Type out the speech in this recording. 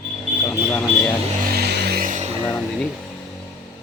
ఇక్కడ అన్నదానం చేయాలి. అన్నదానం తిని.